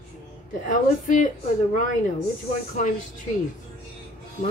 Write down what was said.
The elephant or the rhino? Which one climbs trees?